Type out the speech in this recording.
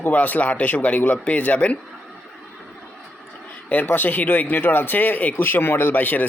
শুক্রবার আসলে হাটে এসব গাড়িগুলো পেয়ে যাবেন। এর পাশে হিরো ইগনিটর আছে, 2100 মডেল, 22-এর।